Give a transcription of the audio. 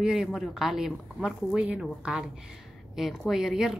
Yar maruu qaali, markuu weyn yahayna waa qaali. Kuwa yaryar.